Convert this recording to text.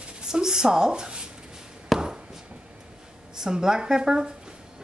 Some salt, some black pepper.